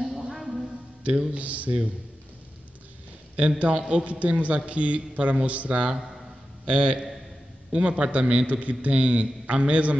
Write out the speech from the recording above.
Deus do céu. Então, o que temos aqui para mostrar é um apartamento que tem a mesma.